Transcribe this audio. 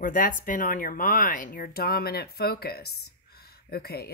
Or that's been on your mind, your dominant focus. Okay,